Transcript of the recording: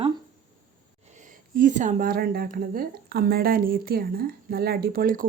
ഈ സാമ്പാർ ഉണ്ടാക്കുന്നത് അമ്മയുടെ അനിയത്തിയാണ്. നല്ല അടിപൊളി.